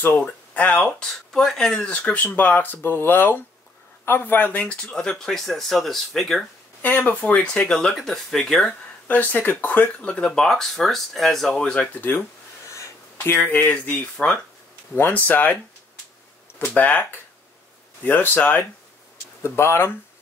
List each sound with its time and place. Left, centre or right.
0.0 s speech: left; by 1.9 s centre
1.9 s speech: left; by 6.4 s centre
6.8 s speech: left; by 8.7 s centre
9.0 s speech: left
10.1 s speech: centre
13.2 s speech: left
19.4 s speech: left